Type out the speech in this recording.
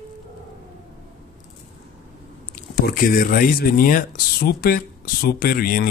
Porque de raíz venía súper, súper bien.